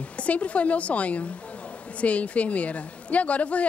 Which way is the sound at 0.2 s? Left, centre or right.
Left.